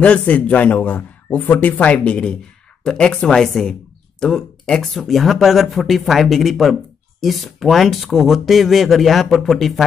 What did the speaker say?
से ज्वाइन होगा वो 45 डिग्री, तो एक्स वाई से, तो एक्स यहाँ पर अगर 45 डिग्री पर इस पॉइंट्स को होते हुए अगर यहाँ पर 45।